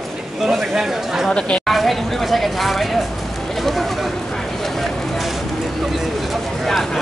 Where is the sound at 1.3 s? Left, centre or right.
Centre.